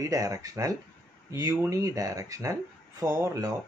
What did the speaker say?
Bidirectional, unidirectional, for loop.